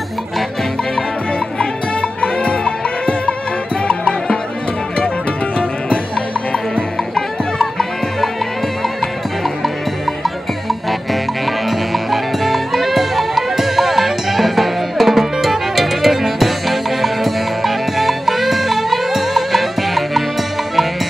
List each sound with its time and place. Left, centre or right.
1.6 s music: left
6.5 s music: centre
10.2 s music: centre